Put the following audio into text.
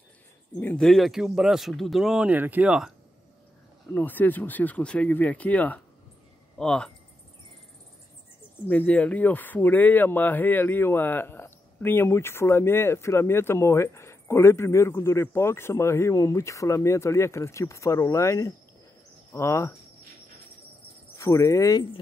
Emendei aqui o braço do drone, aqui, ó. Não sei se vocês conseguem ver aqui, ó. Ó. Emendei ali, eu furei, amarrei ali uma linha multifilamento, colei primeiro com Durepox, amarrei um multifilamento ali, aquele tipo Faroline. Ó. Furei.